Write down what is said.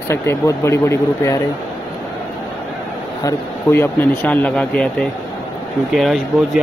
सकते हैं बहुत बड़ी बड़ी ग्रुप आ रहे, हर कोई अपना निशान लगा के आते हैं क्योंकि रश बहुत ज़्यादा।